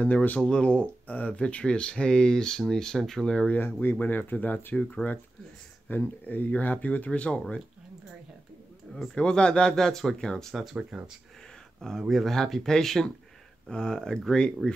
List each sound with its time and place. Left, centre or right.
0.0 s speech: left
0.4 s speech: centre
3.8 s speech: left
5.9 s speech: left; by 7.6 s centre
9.1 s speech: centre
10.5 s speech: centre
10.8 s speech: right
11.4 s a sound: centre
12.0 s speech: centre